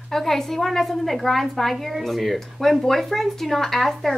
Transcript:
Okay, so you want to know something that grinds my gears? Let me hear it. When boyfriends do not ask their